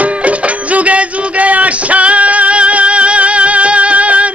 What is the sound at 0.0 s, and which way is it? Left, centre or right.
Music, right.